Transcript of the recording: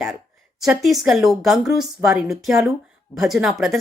ఛత్తీస్గఢ్లో గంగ్రూస్ వారి నృత్యాలు, భజన.